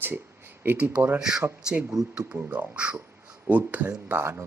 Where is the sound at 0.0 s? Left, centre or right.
Right.